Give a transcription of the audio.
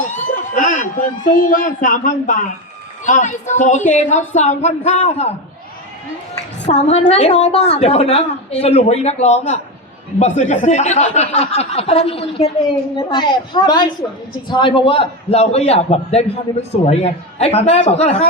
ผมสู้ว่า 3,000 บาท อ่ะขอเกครับ3,500ค่ะ 3,500 บาท เดี๋ยวก่อนนะ สรุปว่าอีนักร้องอ่ะมาซื้อกัน ประมูลกันเองนะคะ แต่ภาพ ไม่ สวยจริง ใช่เพราะว่าเราก็อยากแบบได้ภาพที่มันสวยไงไอ้แม่บอกตั้งแต่